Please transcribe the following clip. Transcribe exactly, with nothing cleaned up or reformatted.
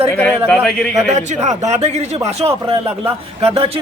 करायला लागला. दादागिरी करायला. कदाचित हा दादागिरीची भाषा वापरायला लागला कदाचित.